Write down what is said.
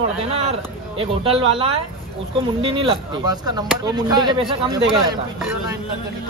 पड़ते ना यार, एक होटल वाला है, उसको मुंडी नहीं लगती। बस का नंबर तो मुंडी के पैसे कम देगा जाता।